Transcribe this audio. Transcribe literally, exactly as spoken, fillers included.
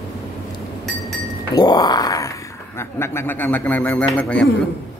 Wow. Nắc nắc nắc nắc nắc nắc nắc nắc nắc anh em.